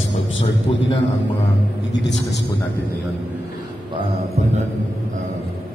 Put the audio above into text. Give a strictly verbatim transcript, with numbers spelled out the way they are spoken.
Ma-observe po nila ang mga i-discuss po natin ngayon. Uh, uh,